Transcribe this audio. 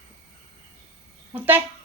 മുത്തേ.